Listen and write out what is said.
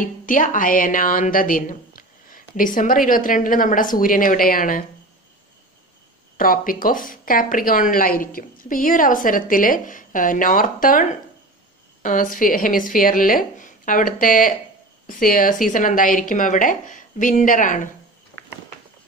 ശൈത്യ അയനാന്ത ദിനം. ഡിസംബർ 22-ന് നമ്മുടെ സൂര്യൻ എവിടെയാണ്? Tropic of കാപ്രിക്കോണിലായിരിക്കും. അപ്പൊ ഈ ഒരു അവസരത്തിൽ നോർത്തേൺ ഹെമിസ്ഫിയറിൽ അവിടുത്തെ സീസൺ എന്തായിരിക്കും? അവിടെ വിന്റർ ആണ്.